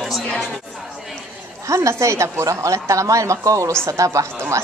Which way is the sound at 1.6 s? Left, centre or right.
Right.